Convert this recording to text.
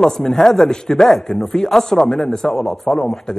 من هذا الاشتباك، انه في أسرى من النساء والأطفال ومحتجزين.